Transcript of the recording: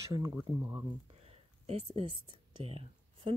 Schönen guten Morgen. Es ist der